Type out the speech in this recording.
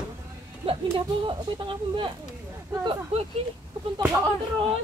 Mbak pindah apa kok kowe tengah apa, Mbak? Kok kowe iki kepentok aku terus.